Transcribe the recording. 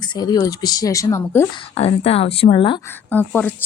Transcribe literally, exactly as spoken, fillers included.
Mix ചെയ്ത് യോജിപ്പിച്ച ശേഷം നമുക്ക് അതിനകത്ത് ആവശ്യമുള്ള കുറച്ച്.